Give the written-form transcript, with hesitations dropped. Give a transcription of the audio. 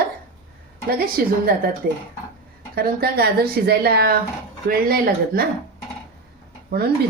लगेच शिजून जातात ते, कारण का गाजर शिजायला वेळ नाही लागत ना, म्हणून.